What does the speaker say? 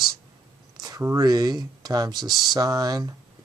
3 times the sine.